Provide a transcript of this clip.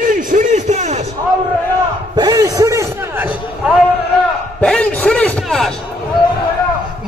Pensionistas! ¡Pensionistas! ¡Pensionistas!